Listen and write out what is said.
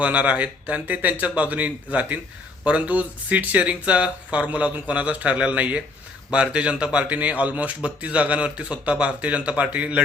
होणार आहेत आणि ते त्यांच्याच बाजूने जातील. परंतु सीट शेअरिंगचा फॉर्म्युला अजून कोणाचाच ठरलेला नाही आहे. भारतीय जनता पार्टीने ऑलमोस्ट 32 जागांवरती स्वतः भारतीय जनता पार्टी.